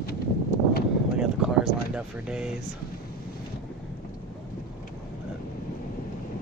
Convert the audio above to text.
We got the cars lined up for days.